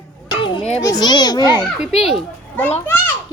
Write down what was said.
মেয়ে। মেয়ে। পিপি বলো।